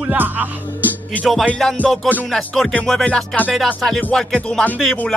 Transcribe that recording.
Y yo bailando con una score que mueve las caderas al igual que tu mandíbula.